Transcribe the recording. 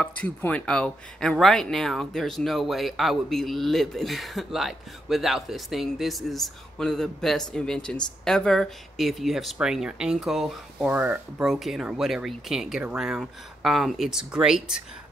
2.0, and right now there's no way I would be living like without this thing. This is one of the best inventions ever. If you have sprained your ankle or broken or whatever, you can't get around, it's great.